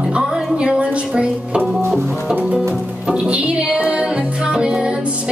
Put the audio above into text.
And on your lunch break, you eat in the common space.